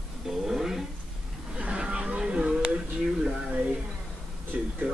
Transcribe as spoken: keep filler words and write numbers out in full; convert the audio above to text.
Boy? How would you like to go?